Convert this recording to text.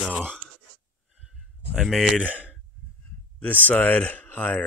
So I made this side higher.